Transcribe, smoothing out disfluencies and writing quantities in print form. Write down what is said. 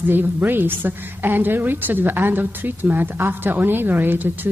Day of brace, and they reached the end of treatment after, on average, 2